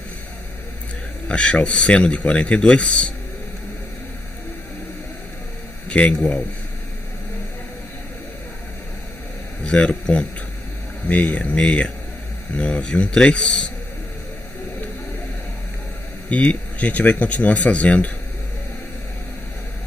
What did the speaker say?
Achar o seno de 42, que é igual a 0.66913, e a gente vai continuar fazendo.